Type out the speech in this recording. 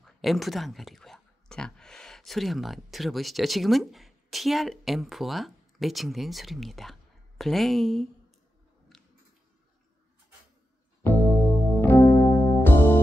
앰프도 안 가리고요. 자, 소리 한번 들어보시죠. 지금은 TR 앰프와 매칭된 소리입니다. 플레이.